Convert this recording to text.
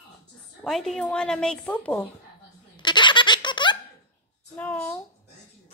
Why do you want to make poo-poo? No.